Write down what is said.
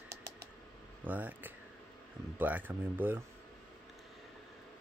Black. Black, I mean blue.